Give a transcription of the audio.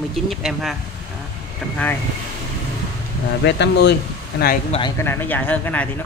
19 giúp em ha. Đó, 120. V80 cái này cũng vậy, cái này nó dài hơn, cái này thì nó.